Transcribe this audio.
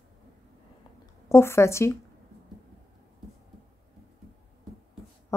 قفة.